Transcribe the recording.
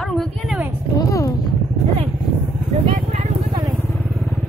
Runggut kene wis. Heeh. Le. Lho kae kurang runggut ta, Le?